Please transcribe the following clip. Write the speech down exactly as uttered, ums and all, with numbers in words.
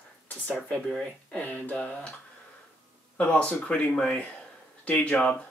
to start February. And uh, I'm also quitting my day job.